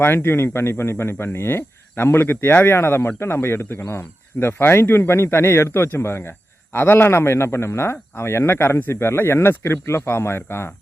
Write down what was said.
Fine tuning பண்ணி பண்ணி பண்ணி பண்ணி நம்மளுக்கு தேவையானதை மட்டும் நம்ம எடுத்துக்கணும். இந்த ஃபைன் டியூன் பண்ணி தனியாக எடுத்து வச்சோம் பாருங்கள், அதெல்லாம் நம்ம என்ன பண்ணோம்னா அவன் என்ன கரன்சி பேரில் என்ன ஸ்கிரிப்டில் ஃபார்ம் ஆயிருக்கான்.